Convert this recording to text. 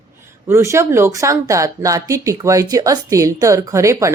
वृषभ लोक सांगतात, नाती टिकवायची असतील तर खरेपणा.